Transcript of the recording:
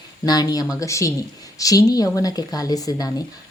ನಾಣಿಯ ಮಗ ಶೀನಿ. ಶೀನಿ ಯೌವನಕ್ಕೆ ಕಾಲಿಸಿದ್ದಾನೆ.